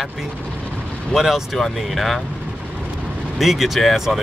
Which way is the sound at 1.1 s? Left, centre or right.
Centre.